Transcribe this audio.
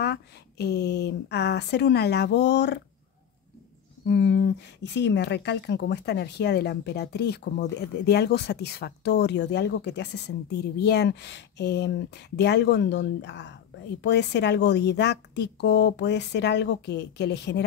a hacer una labor. Y sí, me recalcan como esta energía de la emperatriz, como de algo satisfactorio, de algo que te hace sentir bien, de algo en donde puede ser algo didáctico, puede ser algo que le genera.